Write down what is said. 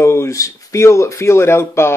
Those feel it out by.